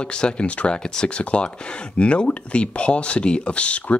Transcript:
Seconds track at 6 o'clock. Note the paucity of script.